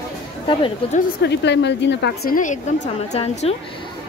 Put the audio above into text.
तपाईँहरूको जसको रिप्लाई मैले दिन पाएको छैन, एकदम क्षमा चाहन्छु।